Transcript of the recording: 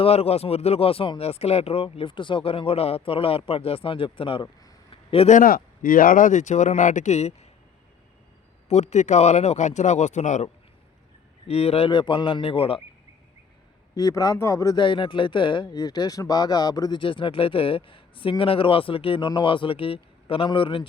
వారి కోసం, వృద్ధుల కోసం ఎస్కలేటరు, లిఫ్ట్ సౌకర్యం కూడా త్వరలో ఏర్పాటు చేస్తామని చెప్తున్నారు. ఏదైనా ఈ ఏడాది చివరి నాటికి పూర్తి కావాలని ఒక అంచనాకు వస్తున్నారు ఈ రైల్వే పనులన్నీ కూడా. ఈ ప్రాంతం అభివృద్ధి అయినట్లయితే, ఈ స్టేషన్ బాగా అభివృద్ధి చేసినట్లయితే సింగ్నగర్ వాసులకి, నున్న వాసులకి, పెనమలూరు నుంచి.